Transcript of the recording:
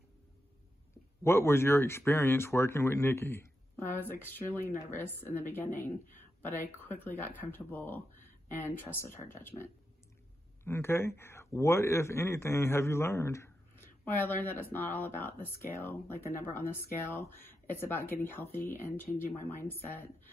What was your experience working with Nikki? Well, I was extremely nervous in the beginning, but I quickly got comfortable and trusted her judgment. Okay. What, if anything, have you learned? Well, I learned that it's not all about the scale, like the number on the scale. It's about getting healthy and changing my mindset.